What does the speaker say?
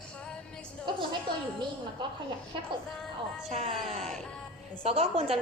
ก็คือให้ตัวอยู่นิ่งแล้วก็ขยับแค่เปิดขาออก ใช่ แล้วก็ควรจะ